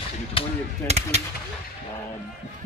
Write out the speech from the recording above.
In the 20th century.